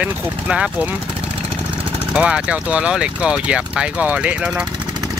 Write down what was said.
เป็นขุบนะครับผม เพราะว่าเจ้าตัวล้อเหล็กก็เหยียบไปก็เละแล้วเนาะ